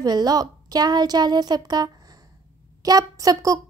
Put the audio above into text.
Vlog. क्या हाल चाल है सबका? क्या आप सबको?